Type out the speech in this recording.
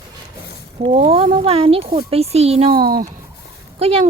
โหเมื่อวานนี้ขุดไปสี่หน่อ ก็ยัง